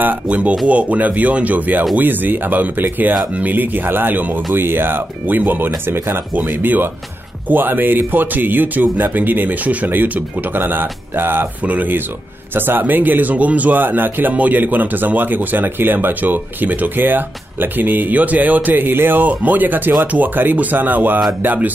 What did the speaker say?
Wimbo huo una vionjo vya wizi ambayo imepelekea mmiliki halali wa maudhui ya wimbo ambao inasemekana kuwa umeibiwa kuwa ameiripoti YouTube na pengine imeshushwa na YouTube kutokana na fununu hizo. Sasa mengi yalizungumzwa na kila mmoja alikuwa na mtazamo wake kuhusiana na kile ambacho kimetokea, lakini yote ya yote hii leo moja kati ya watu wa karibu sana wa.